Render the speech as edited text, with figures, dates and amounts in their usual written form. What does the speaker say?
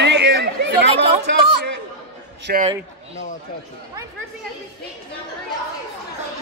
You're not allowed to touch it. Sherry, you're not allowed to touch it. Mine's ripping as we speak.